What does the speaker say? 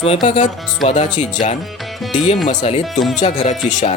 स्वयंपाकात स्वादाची जान, DM मसाले तुमच्या घराची शान.